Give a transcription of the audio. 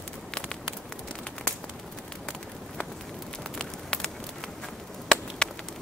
(no speech)